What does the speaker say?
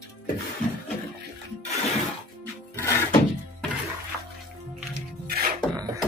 Nah.